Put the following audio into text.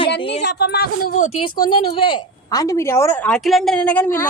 ఇవన్నీ చెప్పమాకు, నువ్వు తీసుకుందే నువ్వే. అంటే మీరు ఎవరు? అఖిల్ అంటే నేనే కానీ మీరు.